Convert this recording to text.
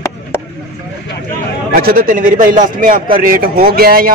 अच्छा, तो तनवीर भाई, लास्ट में आपका रेट हो गया है या?